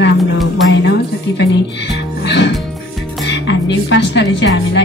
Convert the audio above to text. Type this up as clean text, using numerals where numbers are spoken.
राम्रो भएन। जति पनि हामीले पास्टरले चाहिँ हामीलाई।